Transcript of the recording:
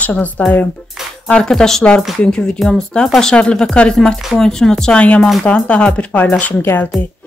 Karşınızdayım. Arkadaşlar, bugünkü videomuzda başarılı ve karizmatik oyuncumuz Can Yaman'dan daha bir paylaşım geldi.